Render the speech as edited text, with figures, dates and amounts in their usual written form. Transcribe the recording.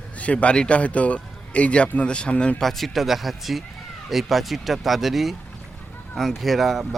সেই বাড়িটা হয়তো এই যে আপনাদের সামনে আমি প্রাচীরটা দেখাচ্ছি, এই প্রাচীরটা তাদেরই ঘেরা।